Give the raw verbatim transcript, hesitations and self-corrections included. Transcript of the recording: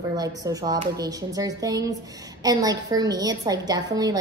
Like social obligations or things. And like for me, it's like definitely like